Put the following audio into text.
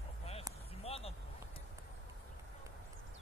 Знаешь, зима на дворе.